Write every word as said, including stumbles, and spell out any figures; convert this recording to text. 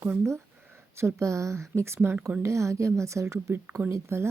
ಕೊಂಡು ಸ್ವಲ್ಪ ಮಿಕ್ಸ್ ಮಾಡಿಕೊಂಡೆ. ಹಾಗೆ ಮಸಾಲೆ ರುಬ್ಬಿಟ್ಕೊಂಡಿದ್ವಲ್ಲ.